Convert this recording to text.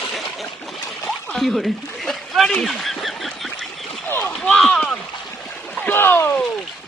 Ready? One, go!